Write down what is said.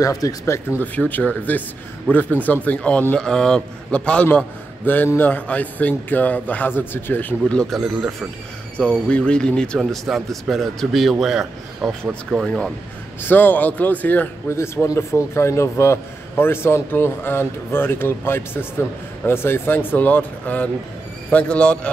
We have to expect in the future. If this would have been something on La Palma, then I think the hazard situation would look a little different. So we really need to understand this better to be aware of what's going on. So I'll close here with this wonderful kind of horizontal and vertical pipe system. And I say thanks a lot, and thanks a lot.